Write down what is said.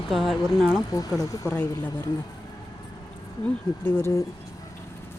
ஒரு நாளும் பூக்களுக்கு குறைவில்லை பாருங்க. இப்படி ஒரு.